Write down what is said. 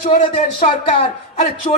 চোরদের সরকার। আরে চোর।